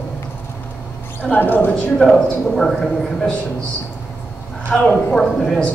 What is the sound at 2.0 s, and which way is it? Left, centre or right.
Speech, centre.